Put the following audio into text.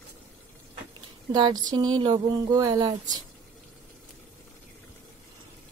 দারচিনি, লবঙ্গ, এলাচ।